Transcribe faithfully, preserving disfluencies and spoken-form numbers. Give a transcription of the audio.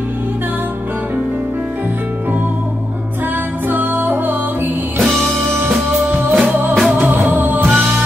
꽃 한 송이로.